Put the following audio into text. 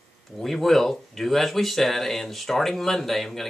We will do as we said, and starting Monday, I'm going to